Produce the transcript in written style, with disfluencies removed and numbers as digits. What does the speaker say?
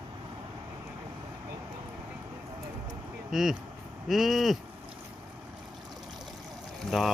ដល់។